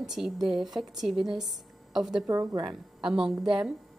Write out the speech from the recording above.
The effectiveness of the program. Among them,